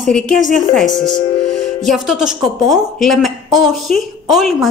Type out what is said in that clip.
Θηρικές διαθέσεις. Γι' αυτό το σκοπό λέμε όχι όλοι μαζί.